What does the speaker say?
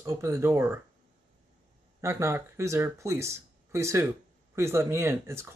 Open the door. Knock, knock. Who's there? Police. Police who? Please let me in. It's cold.